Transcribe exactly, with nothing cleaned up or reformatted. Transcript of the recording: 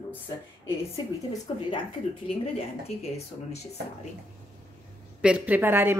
Plus e seguite per scoprire anche tutti gli ingredienti che sono necessari. Per preparare.